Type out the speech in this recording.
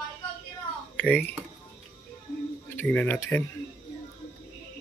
Okay. Tingnan natin.